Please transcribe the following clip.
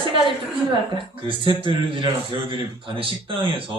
시간이 좀 필요할 것 같아요. 그 스태프들이랑 배우들이 가는 식당에서.